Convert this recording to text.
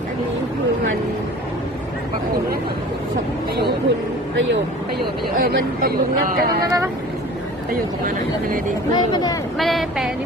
อันนี้คือมัน ประโยชน์ สรรพคุณประโยชน์ ประโยชน์ เออมันบำรุงร่างกาย ประโยชน์ของมันอะทำยังไงดี ไม่ได้แปล